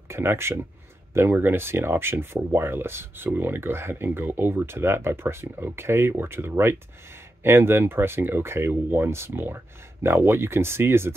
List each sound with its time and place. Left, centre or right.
0.1 s speech: right